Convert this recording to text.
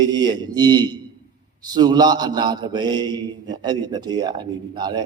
ကြီးရဲ့ညီစူလအနာထပိဏ်တဲ့အဲ့ဒီသူဌေးကအဲ့ဒီလာတဲ့။